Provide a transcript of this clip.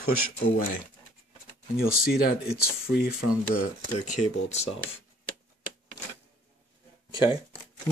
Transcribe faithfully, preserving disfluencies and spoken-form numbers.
push away. And you'll see that it's free from the, the cable itself. Okay.